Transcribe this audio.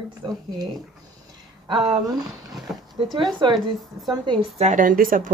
Okay. The Three of Swords is something sad and disappointing.